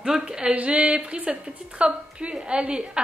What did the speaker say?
Donc j'ai pris cette petite robe pull, elle est